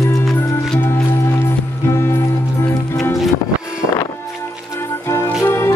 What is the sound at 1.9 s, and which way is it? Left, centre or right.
Music, left.